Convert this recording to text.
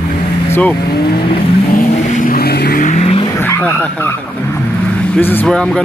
So this is where I'm gonna